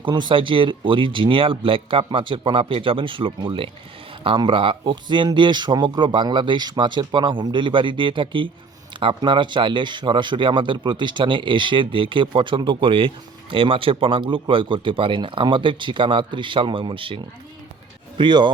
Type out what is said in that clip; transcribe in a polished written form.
কোনো সাইজের original black cup মাছের পোনা পেয়ে যাবেন সুলভ মূল্যে। আমরা অক্সিজেন দিয়ে সমগ্র বাংলাদেশ মাছের পোনা হোম ডেলিভারি দিয়ে থাকি। আপনারা চাইলে সরাসরি আমাদের প্রতিষ্ঠানে এসে দেখে পছন্দ করে এই মাছের পোনাগুলো ক্রয় করতে পারেন। আমাদের ঠিকানা ত্রিশাল, ময়মনসিংহ। প্রিয়।